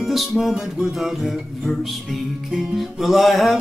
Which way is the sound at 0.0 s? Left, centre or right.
Centre.